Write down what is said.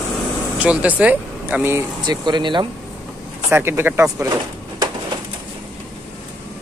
চলতেছে, আমি চেক করে নিলাম। সার্কিট ব্রেকারটা অফ করে দেবো।